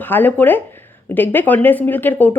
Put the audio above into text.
ভালো করে দেখবে কনডেন্স মিল্কের কৌটো।